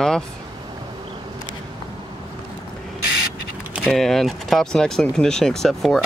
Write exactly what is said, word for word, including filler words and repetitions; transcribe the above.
Off. And top's in excellent condition except for